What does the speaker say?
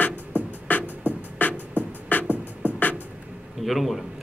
이런 걸 합니다.